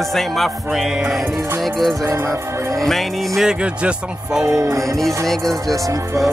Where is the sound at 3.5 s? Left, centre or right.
Centre.